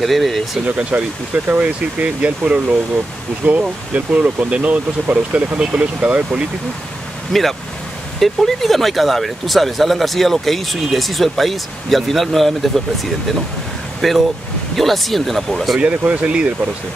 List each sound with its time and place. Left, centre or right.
0.0 s speech: centre
0.7 s speech: right
5.6 s speech: right
7.3 s speech: centre
15.8 s speech: right